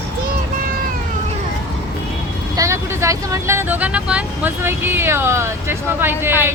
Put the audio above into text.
त्यांना कुठे जायचं म्हटलं ना दोघांना पण मस्तपैकी चष्मा पाहिजे.